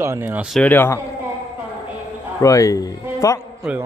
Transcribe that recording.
呢，输了哈。瑞芳，瑞芳。